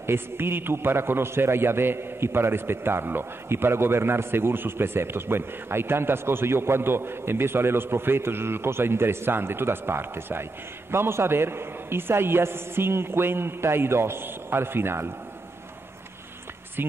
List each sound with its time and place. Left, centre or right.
0.0 s a man's voice: right